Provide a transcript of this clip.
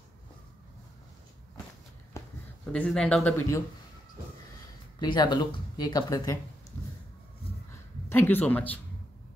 So this is the end of the video, please have a look. ये कपड़े थे। Thank you so much.